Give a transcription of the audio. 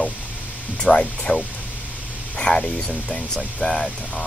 Dried kelp patties and things like that.